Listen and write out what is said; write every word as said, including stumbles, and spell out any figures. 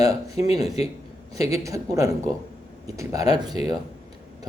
시민의식 세계 최고라는 거 잊지 말아주세요.